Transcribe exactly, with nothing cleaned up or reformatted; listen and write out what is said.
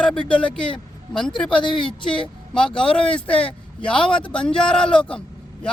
బిడ్డలకి మంత్రి పదవి ఇచ్చి మా గౌరవిస్తే యావత్ బంజారా లోకం.